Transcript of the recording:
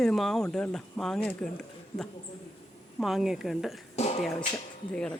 മാവുണ്ട് കണ്ടോ, മാങ്ങയൊക്കെ ഉണ്ട്. ഇതാ മാങ്ങയൊക്കെ ഉണ്ട് അത്യാവശ്യം. ഇത് കിടക്കും.